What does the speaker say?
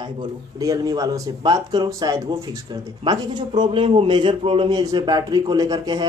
ही बोलूँ, Realme वालों से बात करो, शायद वो फिक्स कर दे। बाकी की जो प्रॉब्लम है वो मेजर प्रॉब्लम है, जैसे बैटरी को लेकर के है।